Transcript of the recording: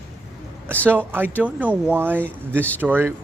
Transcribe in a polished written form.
So I don't know why this story